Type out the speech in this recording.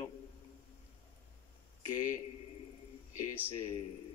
Que es.